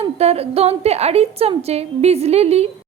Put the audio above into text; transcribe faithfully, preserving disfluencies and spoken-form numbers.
नंतर दोन ते अडीच चमचे भिजलेली.